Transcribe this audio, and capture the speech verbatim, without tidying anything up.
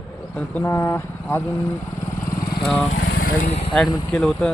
पण पुन्हा अजून ॲडमिट ॲडमिट केलं होतं.